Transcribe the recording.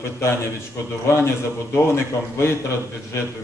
Питання відшкодування забудовником витрат бюджету.